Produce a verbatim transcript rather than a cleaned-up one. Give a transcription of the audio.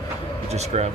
You just grab